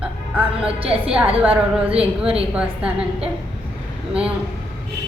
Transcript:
ఆమెను వచ్చేసి ఆదివారం రోజు ఎంక్వైరీకి వస్తానంటే మేము.